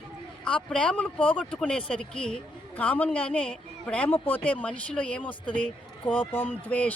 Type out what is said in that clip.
ఆ ప్రేమను పోగొట్టుకునేసరికి కామన్గానే ప్రేమ పోతే మనిషిలో ఏమొస్తుంది? కోపం, ద్వేషం.